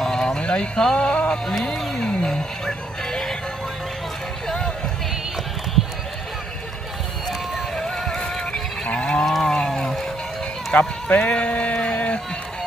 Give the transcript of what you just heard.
มีอะไรครับลิง อ๋อ กับเป็ด